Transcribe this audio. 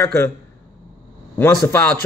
Wants to file